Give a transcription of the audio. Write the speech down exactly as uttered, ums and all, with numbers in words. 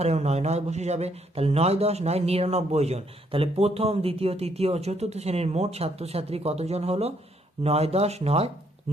নয় নয় বসে যাবে, তাহলে নয় দশ নয় নিরানব্বই জন। তাহলে প্রথম, দ্বিতীয়, তৃতীয়, চতুর্থ শ্রেণীর মোট ছাত্রছাত্রী কতজন হলো? নয় দশ নয়।